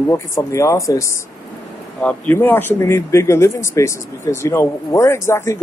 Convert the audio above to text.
Working from the office, you may actually need bigger living spaces because, you know, where exactly